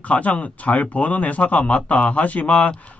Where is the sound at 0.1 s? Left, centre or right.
Left.